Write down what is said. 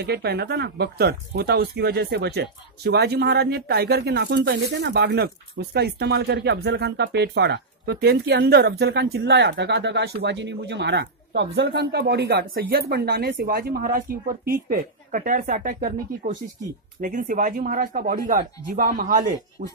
Jacket पहना था ना, बख्तर होता, उसकी वजह से बचे। शिवाजी महाराज ने टाइगर के नाखून पहने थे ना, बागनख, उसका इस्तेमाल करके अफजल खान का पेट फाड़ा। तो टेंट के अंदर अफजल खान चिल्लाया, दगा दगा शिवाजी ने मुझे मारा। तो अफजल खान का बॉडीगार्ड सैयद बंडा ने शिवाजी महाराज के ऊपर पीठ पे कटार से अटैक करने की कोशिश की, लेकिन शिवाजी महाराज का बॉडीगार्ड जीवा महाले उस।